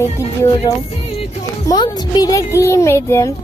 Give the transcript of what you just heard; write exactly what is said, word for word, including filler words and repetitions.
Gidiyorum. Mont bile giymedim.